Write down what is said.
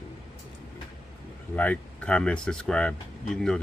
Like, comment, subscribe. You know.